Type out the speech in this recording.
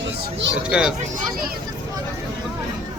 Чекай.